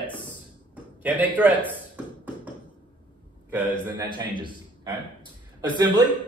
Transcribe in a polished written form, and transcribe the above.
Can't make threats, because then that changes, okay? Assembly.